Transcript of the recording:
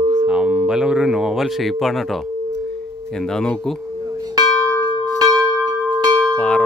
അമ്പലം ഒരു നോവൽ ഷേപ്പാണ് കേട്ടോ. എന്താ നോക്കൂ, പാറ.